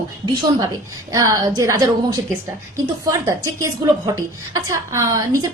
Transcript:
ভীষণভাবে, যে রাজা রঘুবংশের কেসটা। কিন্তু ফার্দার যে কেসগুলো ঘটে, আচ্ছা, নিজের।